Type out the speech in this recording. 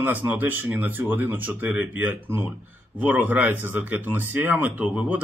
У нас на Одещині на цю годину 4-5-0. Ворог грається з ракетоносіями, то виводить.